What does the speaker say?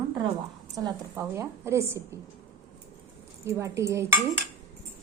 रवा. चला तर पाहूया रेसिपी. ही वाटी घ्यायची.